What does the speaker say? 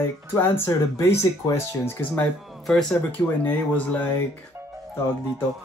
Like, to answer the basic questions, because my first ever Q&A was like, tawag dito,